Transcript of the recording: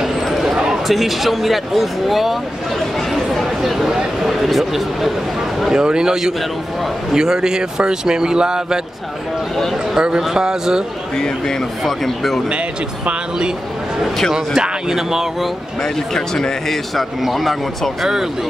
Till he showed me that overall. You already know you. You heard it here first, man. We live at Irving Plaza. DMV in the fucking building. Magic finally Killers dying tomorrow. Magic catching that headshot tomorrow. I'm not gonna talk too much. Early.